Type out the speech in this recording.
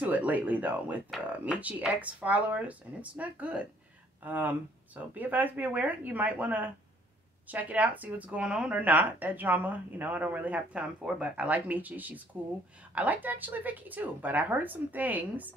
To it lately, though, with Meechee ex followers, and it's not good. So be advised, be aware. You might want to check it out, see what's going on or not. That drama, you know, I don't really have time for, but I like Meechee. She's cool. I liked actually Vicky too, but I heard some things.